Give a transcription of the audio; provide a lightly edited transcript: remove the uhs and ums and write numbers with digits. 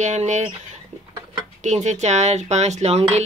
हमने 3 से 4-5 लौंगे।